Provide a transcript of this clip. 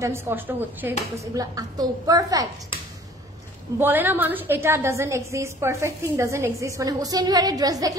কষ্ট হচ্ছে, because এগুলো এত পারফেক্ট। বলে না মানুষ, এটা doesn't exist, perfect thing doesn't exist. মানে হোসেন রিয়ারের ড্রেস দেখলে।